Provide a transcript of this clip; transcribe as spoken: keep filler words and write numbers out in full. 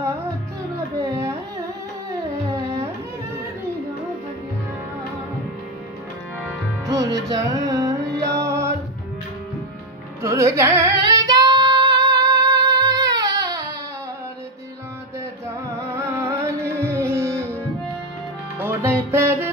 तुर गए यार, टुर गए यार दिलां दे जानी, ओ नहीं फिर।